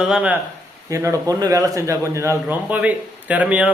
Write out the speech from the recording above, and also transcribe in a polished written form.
தான் நான் என்னோட பொண்ணு வேலை செஞ்சா கொஞ்ச நாள். ரொம்பவே திறமையான.